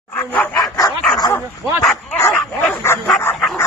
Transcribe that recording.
Watch him, Junior. Watch him. Watch him, Junior.